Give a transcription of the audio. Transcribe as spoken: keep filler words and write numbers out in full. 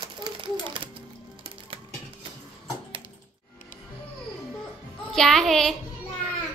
क्या है?